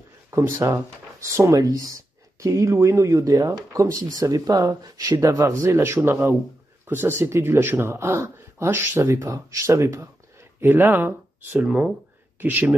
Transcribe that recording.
Comme ça, sans malice, Keilu eno yodea, comme s'il ne savait pas, chez Davarze lachonaraou, que ça c'était du lachonara. Ah, je savais pas, je savais pas. Et là, seulement,